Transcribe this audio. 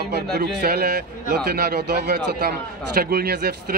Brukselę, loty narodowe, co tam, szczególnie ze